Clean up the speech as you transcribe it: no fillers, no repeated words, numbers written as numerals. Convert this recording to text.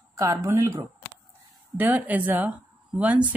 Carbonyl group. There is a 1,6